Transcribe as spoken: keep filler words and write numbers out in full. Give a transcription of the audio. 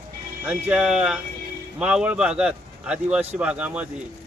आमच्या मावळ भागात, आदिवासी भागामध्ये.